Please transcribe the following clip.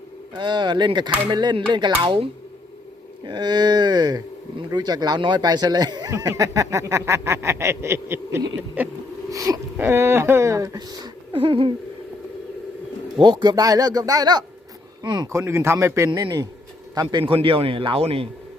เออ เล่นกับใครไม่เล่นเล่นกับเหลา เออรู้จักเหลาน้อยไปซะเลย เออ โอ้เกือบได้แล้วเกือบได้แล้ว คนอื่นทำไม่เป็นนี่ทำเป็นคนเดียวนี่เหลานี่